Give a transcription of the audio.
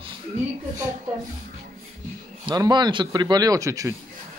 Вика как там? Нормально, что-то приболел чуть-чуть.